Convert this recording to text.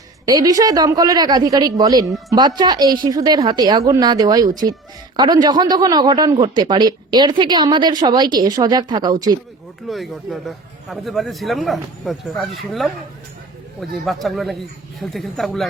এই বিষয়ে দমকলের এক আধিকারিক বলেন, বাচ্চা এই শিশুদের হাতে আগুন না দেওয়াই উচিত, কারণ যখন তখন অঘটন ঘটতে পারে। এর থেকে আমাদের সবাইকে সজাগ থাকা উচিত। ঘটলো এই ঘটনাটা? আমি তো বাড়িতে ছিলাম না। আচ্ছা। আজ শুনলাম ওই যে বাচ্চাগুলো নাকি খেলতে খেলতে আগুন।